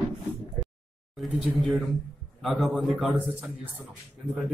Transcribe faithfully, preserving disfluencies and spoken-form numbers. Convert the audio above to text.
Vehicle checking చేయడం, నాకాబందీ, card search అని చేస్తున్నాం. ఎందుకంటే.